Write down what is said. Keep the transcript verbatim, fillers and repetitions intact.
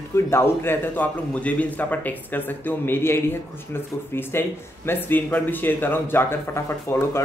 कोई डाउट रहता है तो आप लोग मुझे भी इंस्टा पर टेक्स्ट कर सकते हो। मेरी आईडी है खुशनस को फ्री स्टाइल, मैं स्क्रीन पर भी शेयर कर रहा हूँ, जाकर फटाफट फॉलो कर।